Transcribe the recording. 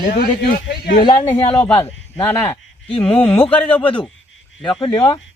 લીધું છે કે દેવલાલ નહીં આલો ભાગ. ના ના, કે હું કરી દઉં બધું. લ્યો કે લ્યો.